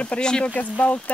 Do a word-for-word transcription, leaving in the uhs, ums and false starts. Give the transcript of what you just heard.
Parėjom tokias baltas.